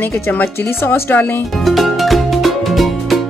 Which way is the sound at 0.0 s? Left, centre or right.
Left.